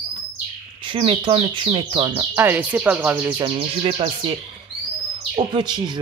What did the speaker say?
Tu m'étonnes, tu m'étonnes. Allez, c'est pas grave, les amis. Je vais passer au petit jeu.